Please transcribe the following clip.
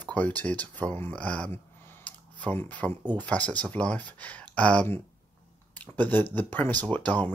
Quoted from all facets of life. But the premise of what Dharma